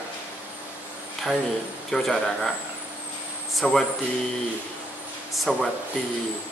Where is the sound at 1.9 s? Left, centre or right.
Centre.